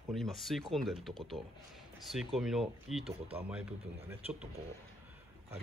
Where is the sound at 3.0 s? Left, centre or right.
Centre.